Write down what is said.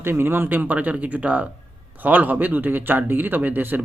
Minimum temperature কিছুটা ফল হবে 2 থেকে 4 ডিগ্রি, তবে দেশের।